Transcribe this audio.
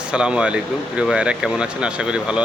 আসসালামু আলাইকুম প্রিয় ভাইয়েরা, কেমন আছেন? আশা করি ভালো।